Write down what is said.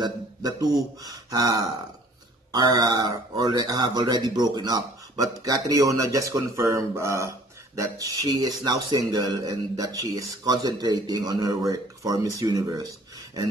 That the two have already broken up. But Catriona just confirmed that she is now single and that she is concentrating on her work for Miss Universe. And